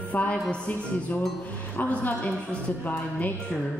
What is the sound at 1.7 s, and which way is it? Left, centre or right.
A woman's voice, left.